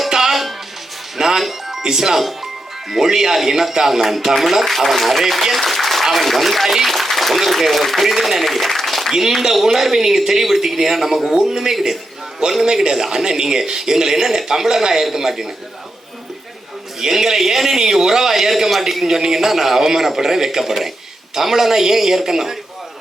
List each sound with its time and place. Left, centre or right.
0.1 s music: centre
1.1 s music: centre
1.4 s music: centre
1.8 s speech: centre
4.6 s a man's voice: centre
9.6 s speech: centre
17.0 s speech: centre